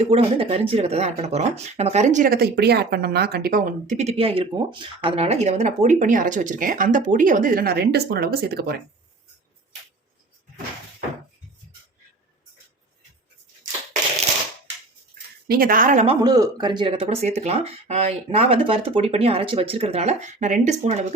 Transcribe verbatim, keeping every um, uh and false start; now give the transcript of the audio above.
கூட வந்து இந்த கருஞ்சீரகத்தை தான் ஆட் பண்ண போகிறோம். நம்ம கருஞ்சீரகத்தை இப்படியே ஆட் பண்ணோம்னா கண்டிப்பாக உங்களுக்கு திப்பி திப்பியாக இருக்கும். அதனால இதை வந்து நான் பொடி பண்ணி அரைச்சி வச்சிருக்கேன். அந்த பொடியை வந்து இதில் நான் ரெண்டு ஸ்பூன் அளவுக்கு சேர்த்துக்க போகிறேன். நீங்கள் தாராளமாக முழு கருஞ்சீரகத்தை கூட சேர்த்துக்கலாம். நான் வந்து வறுத்து பொடி பண்ணி அரைச்சி வச்சிருக்கிறதுனால நான் ரெண்டு ஸ்பூன் அளவுக்கு.